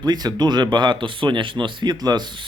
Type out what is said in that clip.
Теплиця дуже багато сонячного світла.